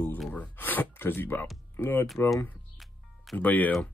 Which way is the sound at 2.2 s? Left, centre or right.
Centre.